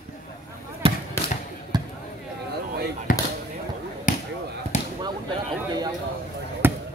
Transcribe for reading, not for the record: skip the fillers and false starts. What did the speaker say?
Má quýnh cho nó thủ gì không?